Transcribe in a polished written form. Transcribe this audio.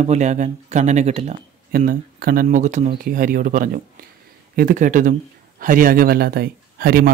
പോലെയാകാൻ കണ്ണനെ കിട്ടില്ല എന്ന് കണ്ണൻ മുഖത്ത് നോക്കി ഹരിയോട് പറഞ്ഞു. ഇത് കേട്ടതും ഹരി ആകെ വല്ലാതായി. ഹരി.